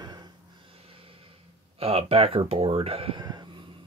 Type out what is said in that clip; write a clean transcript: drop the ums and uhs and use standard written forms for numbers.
Backer board.